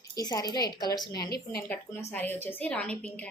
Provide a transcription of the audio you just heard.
ఈ శారీలో 8 కలర్స్ ఉన్నాయండి. ఇప్పుడు నేను కట్టుకున్న శారీ వచ్చేసి రాణి పింక్.